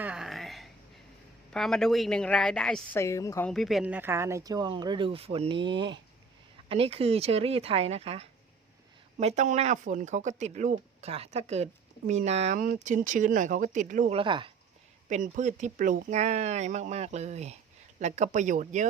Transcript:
พามาดูอีกหนึ่งรายได้เสริมของพี่เพนนะคะ ในช่วงฤดูฝนนี้ อันนี้คือเชอรี่ไทยนะคะ ไม่ต้องหน้าฝนเขาก็ติดลูกค่ะ ถ้าเกิดมีน้ำชื้นๆหน่อยเขาก็ติดลูกแล้วค่ะ เป็นพืชที่ปลูกง่ายมากๆเลย แล้วก็ประโยชน์เยอะ